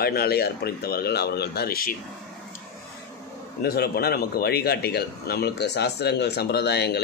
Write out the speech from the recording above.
வாழ்நாளை அர்ப்பணித்தவர்கள் அவர்கள் தான் ரிஷி. இன்னும் சொல்லப்போனால் நமக்கு வழிகாட்டிகள், நம்மளுக்கு சாஸ்திரங்கள் சம்பிரதாயங்களை.